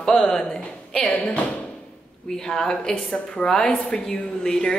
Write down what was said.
Fun. And we have a surprise for you later.